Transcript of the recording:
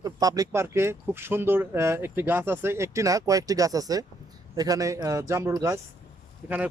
Public পার্কে খুব সুন্দর একটি গাছ আছে, একটি না কয়েকটি গাছ আছে এখানে, জামরুল গাছ। এখানে।